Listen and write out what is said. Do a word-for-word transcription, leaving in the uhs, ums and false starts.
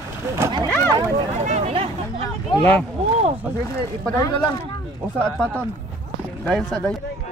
Wala. O, sige, sige, ipadayon na lang. Usa at paton. Dayon sa dayon.